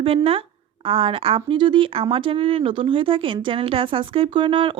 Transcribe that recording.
না। আর আপনি যদি আমার চ্যানেলে নতুন হয়ে থাকেন, চ্যানেলটা সাবস্ক্রাইব করে নেওয়ার।